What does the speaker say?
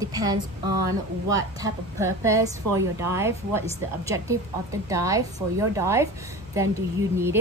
Depends on what type of purpose for your dive, what is the objective of the dive for your dive, then do you need it.